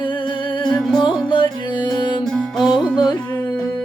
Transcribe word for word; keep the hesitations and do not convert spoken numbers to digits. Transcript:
Ağlarım, ağlarım.